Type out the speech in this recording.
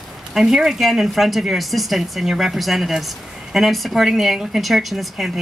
I'm here again in front of your assistants and your representatives, and I'm supporting the Anglican Church in this campaign.